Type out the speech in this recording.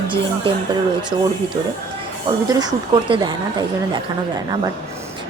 Jain temple রয়েছে ওর ভিতরে। ওর ভিতরে শ্যুট করতে দেয় না, তাই জন্য দেখানো যায় না, বাট।